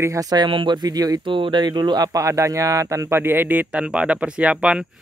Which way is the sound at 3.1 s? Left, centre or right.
Right.